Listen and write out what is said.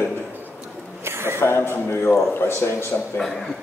A fan from New York by saying something.